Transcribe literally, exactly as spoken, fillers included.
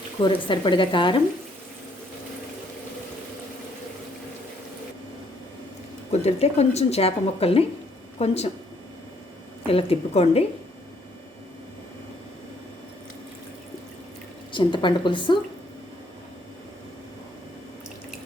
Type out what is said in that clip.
కూరకు సరిపడగా కారం, కుదిరితే కొంచెం చేప ముక్కల్ని కొంచెం ఇలా తిప్పుకోండి. చింతపండు పులుసు.